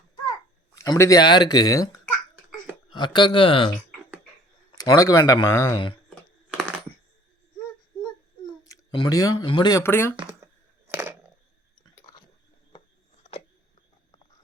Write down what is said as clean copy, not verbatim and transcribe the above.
அப்படி இது யாருக்கு? அக்காக்கு. உனக்கு வேண்டாமா? முடியும் முடியும் எப்படியும்.